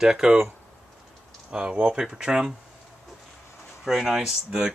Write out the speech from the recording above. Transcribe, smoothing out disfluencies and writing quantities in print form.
Deco wallpaper trim. Very nice. The